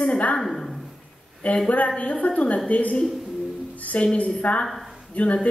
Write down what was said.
Ne vanno. Guardate, io ho fatto una tesi 6 mesi fa di una tesi.